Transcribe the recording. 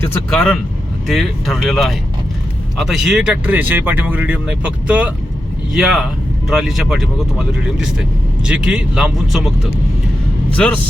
त्याचं कारण ते ठरलेलं आहे. आता हे ट्रॅक्टर याच्याही पाठीमागं रेडियम नाही, फक्त या ट्रॉलीच्या पाठीमागं तुम्हाला रेडियम दिसतंय, जे की लांबून चमकतं. जर